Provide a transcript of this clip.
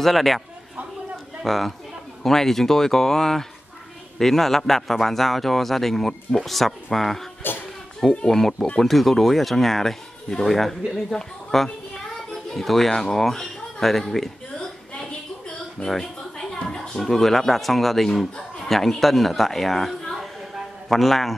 Rất là đẹp. Và hôm nay thì chúng tôi có đến và lắp đặt và bàn giao cho gia đình một bộ sập và gụ và một bộ cuốn thư câu đối ở trong nhà đây. Thì tôi vâng, thì tôi có đây đây quý vị. Rồi, chúng tôi vừa lắp đặt xong gia đình nhà anh Tân ở tại Văn Lang.